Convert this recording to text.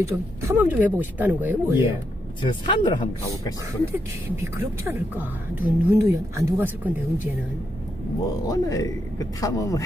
좀 탐험 좀 해보고 싶다는 거예요, 뭐예요? 예. 저 산으로 한번 가볼까 싶어요. 근데 미끄럽지 않을까? 눈도 안 녹았을 건데, 음지에는. 뭐 오늘 그 탐험을.